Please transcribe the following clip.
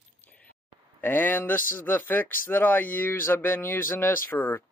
And this is the fix that I use. I've been using this for